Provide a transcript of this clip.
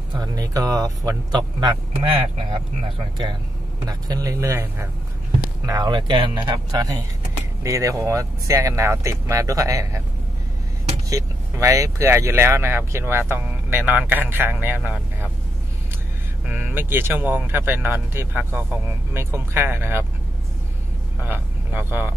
ตอนนี้ก็ฝนตกหนักมากนะครับ หนักเหลือเกินหนักขึ้นเรื่อยๆนะครับ หนาวเหลือเกินนะครับ ตอนนี้ ดีแต่ผมเสื้อกันหนาวติดมาด้วยนะครับ คิดไว้เผื่ออยู่แล้วนะครับ คิดว่าต้องแน่นอนกลางทางแน่นอนนะครับ ไม่กี่ชั่วโมงถ้าไปนอนที่พักก็คงไม่คุ้มค่านะครับ เราก็